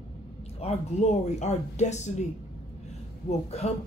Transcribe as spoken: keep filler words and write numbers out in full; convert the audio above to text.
Our glory, our destiny will come.